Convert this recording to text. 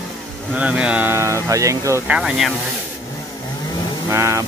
Nên thời gian cưa khá là nhanh. Mà.